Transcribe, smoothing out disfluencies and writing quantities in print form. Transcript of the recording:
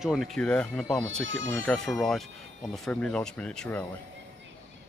Join the queue there. I'm going to buy my ticket and we're going to go for a ride on the Frimley Lodge Miniature Railway.